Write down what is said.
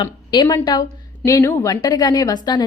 ఏమంటావ్? నేను ఒంటరిగానే వస్తానని.